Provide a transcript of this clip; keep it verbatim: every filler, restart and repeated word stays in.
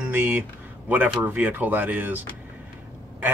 The whatever vehicle that is.